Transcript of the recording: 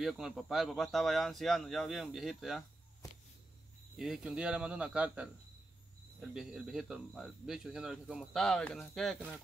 Vivía con el papá estaba ya anciano, ya bien viejito ya. Y dije que un día le mandó una carta el viejito al bicho diciéndole que cómo estaba y que no sé qué, que no sé.